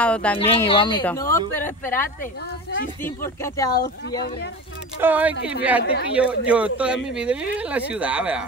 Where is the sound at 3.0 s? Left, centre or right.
Centre.